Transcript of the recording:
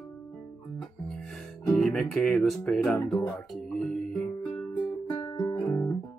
Y me quedo esperando aquí.